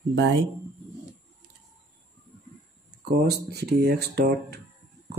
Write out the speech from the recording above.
By cos 3x dot।